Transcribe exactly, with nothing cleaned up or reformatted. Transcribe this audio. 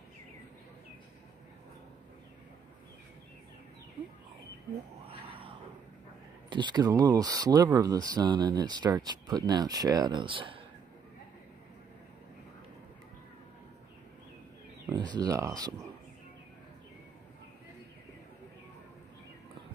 Just get a little sliver of the sun and it starts putting out shadows. This is awesome.